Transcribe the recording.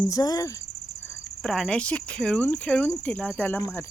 मांजर प्राण्याशी खेळून खेळून तिला त्याला मार.